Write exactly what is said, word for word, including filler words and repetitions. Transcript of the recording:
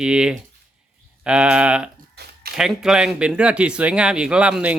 เอ่อ แข็งแกร่งเป็นเรือที่สวยงามอีกลำหนึ่ง.